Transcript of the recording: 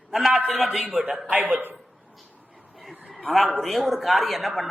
நல்லா ஆச்சரியமா தூக்கி போயிட்டார், ஆகி போச்சு. ஆனா ஒரே ஒரு காரியம் என்ன பண்ண.